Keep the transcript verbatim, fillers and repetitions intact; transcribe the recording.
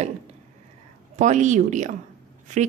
Polyuria.